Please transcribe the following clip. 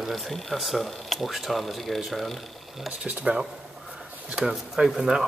I think that's a wash time as it goes round. That's just about. Just going to open that.